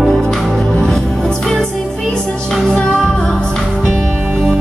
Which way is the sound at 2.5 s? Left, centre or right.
Centre.